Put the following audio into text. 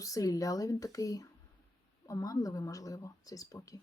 Зусилля, але він такий оманливий, можливо, цей спокій.